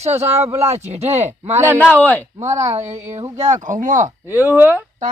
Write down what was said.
રાક્ષસ આવે પેલા જેઠે. મારે ના હોય. મારા શું કહેવાય, ઘઉંમાં. એવું હે?